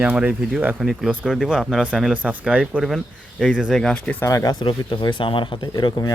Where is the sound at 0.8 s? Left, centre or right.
Centre.